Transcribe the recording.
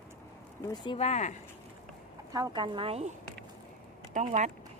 ดูซิว่า เท่ากันไหม ต้องวัด